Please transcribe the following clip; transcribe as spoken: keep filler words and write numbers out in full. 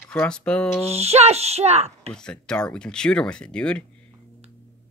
Crossbow. Shush up! With the dart. We can shoot her with it, dude.